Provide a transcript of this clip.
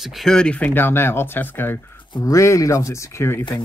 Security thing down there. Our Tesco really loves its security thing.